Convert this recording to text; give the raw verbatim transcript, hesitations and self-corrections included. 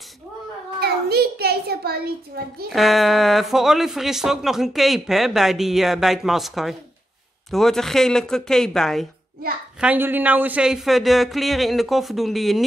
En niet deze politie, want die gaat... Uh, voor Oliver is er ook nog een cape, hè, bij, die, uh, bij het masker. Er hoort een gele cape bij. Ja. Gaan jullie nou eens even de kleren in de koffer doen die je niet...